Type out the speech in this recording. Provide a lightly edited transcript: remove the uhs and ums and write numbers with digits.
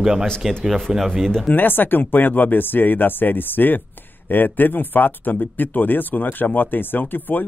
Lugar mais quente que eu já fui na vida. Nessa campanha do ABC aí da Série C, teve um fato também pitoresco, não é, que chamou a atenção, que foi